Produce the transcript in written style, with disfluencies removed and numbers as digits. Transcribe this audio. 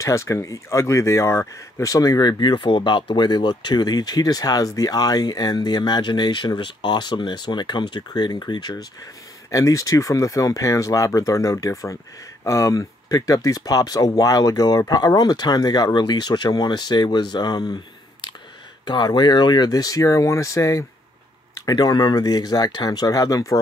and ugly they are, there's something very beautiful about the way they look too. He just has the eye and the imagination of just awesomeness when it comes to creating creatures. And these two from the film Pan's Labyrinth are no different. Picked up these pops a while ago, around the time they got released, which I want to say was, God, way earlier this year, I want to say. I don't remember the exact time, so I've had them for